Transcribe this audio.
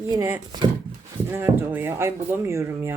Yine nerede o ya? Ay bulamıyorum ya.